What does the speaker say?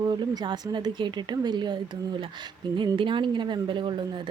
പോലും ജാസ്മിൻ അത് കേട്ടിട്ടും വലിയ ഇതൊന്നുമില്ല. പിന്നെ എന്തിനാണ് ഇങ്ങനെ വെമ്പൽ കൊള്ളുന്നത്?